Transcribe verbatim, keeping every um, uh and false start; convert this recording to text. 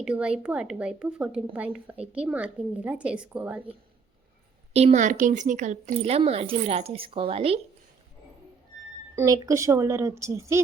ఇటువైపు అటువైపు fourteen point ఫైవ్కి మార్కింగ్ ఇలా చేసుకోవాలి. ఈ మార్కింగ్స్ని కలుపుతూ ఇలా మార్జిన్ డ్రా చేసుకోవాలి. నెక్ షోల్డర్ వచ్చేసి.